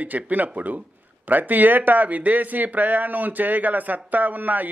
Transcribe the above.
చెప్పినప్పుడు ప్రతి ఏటా విదేశీ ప్రయాణం చేయగల సత్తా ఉన్న.